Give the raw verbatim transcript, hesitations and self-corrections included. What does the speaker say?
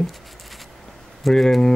Really.